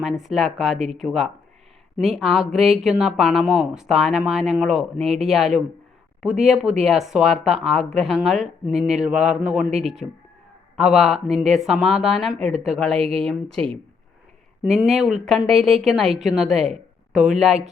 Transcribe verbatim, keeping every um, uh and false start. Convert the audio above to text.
മനസ്സിലാക്കാതിരിക്കുക. നീ ആഗ്രഹിക്കുന്ന പണമോ സ്ഥാനമാനങ്ങളോ നേടിയാലും പുതിയ പുതിയ സ്വാർത്ഥ ആഗ്രഹങ്ങൾ നിന്നിൽ വളർന്നുകൊണ്ടിരിക്കും. അവ നിന്റെ സമാധാനം എടുത്തു കളയുകയും ചെയ്യും. നിന്നെ ഉത്കണ്ഠയിലേക്ക് നയിക്കുന്നത് തൊഴിലാക്കി.